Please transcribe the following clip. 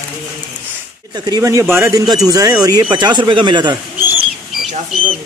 तकरीबन ये 12 दिन का चूज़ा है और ये 50 रुपये का मिला था।